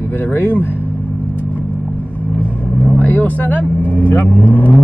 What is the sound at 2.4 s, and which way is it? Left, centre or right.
Vehicle, left.